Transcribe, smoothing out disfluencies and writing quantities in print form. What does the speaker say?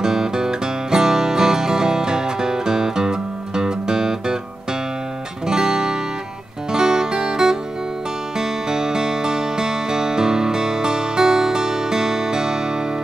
(no speech)